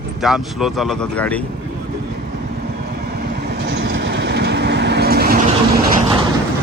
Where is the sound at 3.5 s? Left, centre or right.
Right.